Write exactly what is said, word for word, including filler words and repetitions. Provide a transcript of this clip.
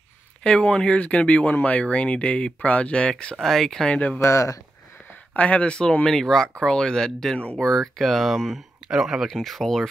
Hey everyone, here's gonna be one of my rainy day projects. I kind of, uh, I have this little mini rock crawler that didn't work. Um, I don't have a controller.